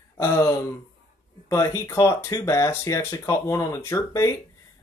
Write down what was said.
But he caught two bass. He actually caught one on a jerkbait.